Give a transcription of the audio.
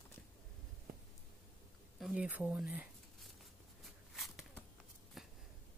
ये फ़ोन है।